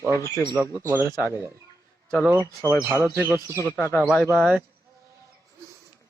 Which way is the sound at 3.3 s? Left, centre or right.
Right.